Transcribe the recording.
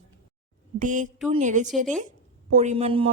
দিয়ে একটু নেড়েচেড়ে পরিমাণ।